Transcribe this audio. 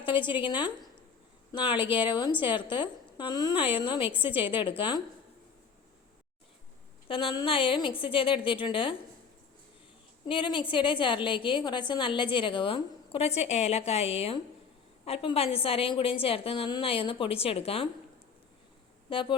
വെച്ചിരിക്കുന്ന നാളികേരവും ചേർത്ത് നന്നായി ഒന്ന് മിക്സ് ചെയ്തെടുക്കാം. ഇത് നന്നായി മിക്സ് ചെയ്തെടുത്തിട്ടുണ്ട്. ഇനി ഒരു മിക്സിയുടെ ജാറിലേക്ക് കുറച്ച് നല്ല ജീരകവും കുറച്ച് ഏലക്കായയും അല്പം പഞ്ചസാരയും കൂടിയും ചേർത്ത് നന്നായി ഒന്ന് പൊടിച്ചെടുക്കാം. ഇതാ.